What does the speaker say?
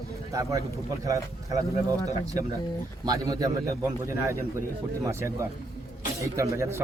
তারপর একটু ফুটবল খেলাধুলার ব্যবস্থা রাখছি আমরা। মাঝে মধ্যে আমরা যে বনভোজনের আয়োজন করি প্রতি মাসে একবার। এই তো আমরা যাতে।